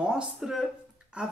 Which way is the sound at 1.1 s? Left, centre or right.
Centre.